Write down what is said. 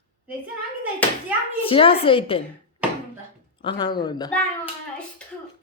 Zeytin hangi zeytin? Siyah mı yeşil Siyah mi? zeytin. Burada. Aha burada. Ben onu.